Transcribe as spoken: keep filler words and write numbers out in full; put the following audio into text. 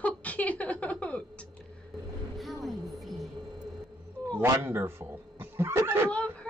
Cute. How are you feeling? Wonderful. I love her.